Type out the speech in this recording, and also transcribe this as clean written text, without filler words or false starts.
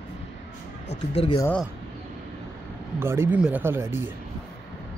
वो किधर गया? गाड़ी भी मेरा ख्याल रेडी है।